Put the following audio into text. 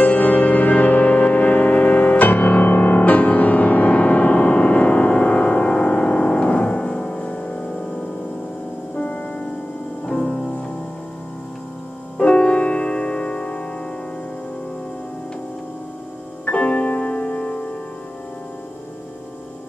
(no speech)